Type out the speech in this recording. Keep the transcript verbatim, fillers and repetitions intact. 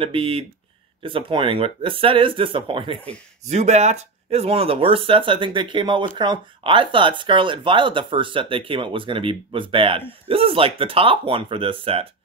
To be disappointing, but this set is disappointing. Zubat is one of the worst sets I think they came out with Crown. I thought Scarlet and Violet, the first set they came out, was going to be was bad. This is like the top one for this set.